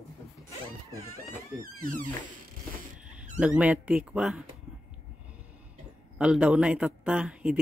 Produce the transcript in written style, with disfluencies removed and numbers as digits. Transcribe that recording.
Nagmayat ti kua. Aldaw na itatta, idi.